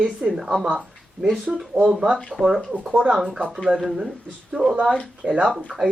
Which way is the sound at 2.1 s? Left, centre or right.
Centre.